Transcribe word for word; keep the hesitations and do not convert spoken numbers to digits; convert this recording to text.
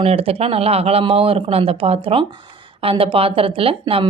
ஒன்று எடுத்துக்கலாம். நல்லா அகலமாகவும் இருக்கணும் அந்த பாத்திரம். அந்த பாத்திரத்தில் நம்ம.